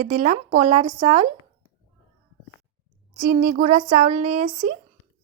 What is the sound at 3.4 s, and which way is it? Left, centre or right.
Speech, right.